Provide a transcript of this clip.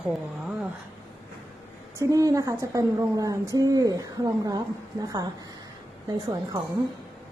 โห ที่นี่นะคะจะเป็นโรงแรมที่รองรับนะคะ ในส่วนของ